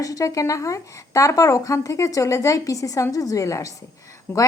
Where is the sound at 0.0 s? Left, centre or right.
Left.